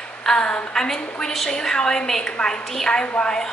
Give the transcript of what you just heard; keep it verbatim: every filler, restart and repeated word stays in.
Um, I'm in, going to show you how I make my D I Y.